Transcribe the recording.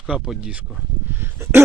По диску.